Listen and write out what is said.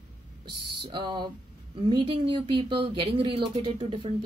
Meeting new people, getting relocated to different